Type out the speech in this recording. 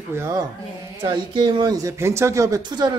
고요. 자, 이 게임은 이제 벤처기업에 투자를